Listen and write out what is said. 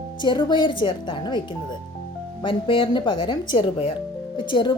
ചെറുപയർ ചേർത്താണ് വയ്ക്കുന്നത്. വൻപയറിന് പകരം ചെറുപയർ. അപ്പോൾ.